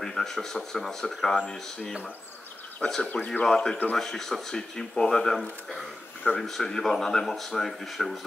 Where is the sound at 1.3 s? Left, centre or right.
Left.